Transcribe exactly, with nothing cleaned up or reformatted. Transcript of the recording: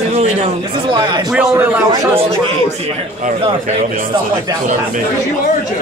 We really don't. This is why I We only allow curse words. I don't really care, I'll be honest with you. Whatever to me.